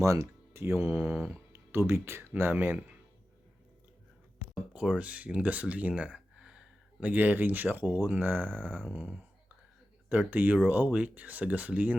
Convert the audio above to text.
Month yung tubig namin. Of course, yung gasolina. Nag-range ako ng €30 a week sa gasolina.